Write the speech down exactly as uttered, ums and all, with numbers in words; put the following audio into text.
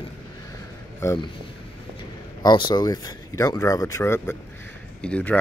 Um, also, if you don't drive a truck, but you do drive